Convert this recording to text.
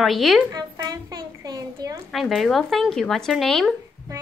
Are you? I'm fine, thank you. And you? I'm very well, thank you. What's your name? My